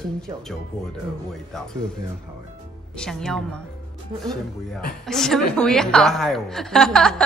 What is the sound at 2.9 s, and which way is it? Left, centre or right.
Speech, centre.